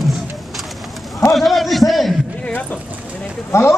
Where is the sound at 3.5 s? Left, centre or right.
Left.